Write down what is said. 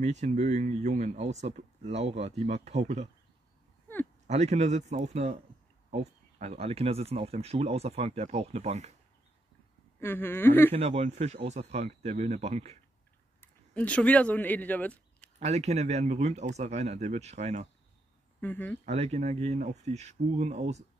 Mädchen mögen Jungen, außer Laura, die mag Paula. Alle Kinder sitzen auf dem Stuhl, außer Frank, der braucht eine Bank. Alle Kinder wollen Fisch, außer Frank, der will eine Bank. Und schon wieder so ein ähnlicher Witz. Alle Kinder werden berühmt, außer Rainer, der wird Schreiner. Alle Kinder gehen auf die Spuren aus,